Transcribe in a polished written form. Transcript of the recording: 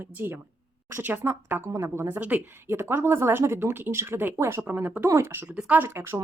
Діями. Якщо чесно, так у мене було не завжди. Я також була залежна від думки інших людей. Ой, а що про мене подумають, а що люди скажуть, а якщо у